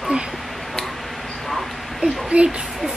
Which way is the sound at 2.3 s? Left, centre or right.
Right.